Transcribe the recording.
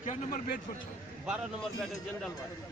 क्या number bed पर छौ? 12 number bed, general ward.